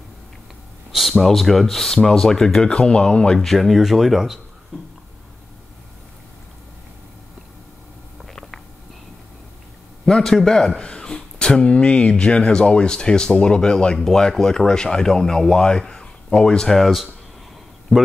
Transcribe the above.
Smells good. Smells like a good cologne, like gin usually does. Not too bad. To me, gin has always tasted a little bit like black licorice. I don't know why. Always has. But